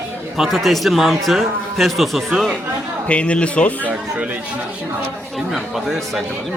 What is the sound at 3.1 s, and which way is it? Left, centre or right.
Speech, centre.